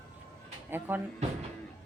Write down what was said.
এখন।